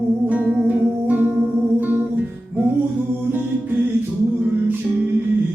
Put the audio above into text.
모든 잎이 주를.